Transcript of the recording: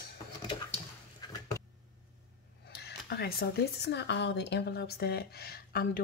Okay, so this is not all the envelopes that I'm doing.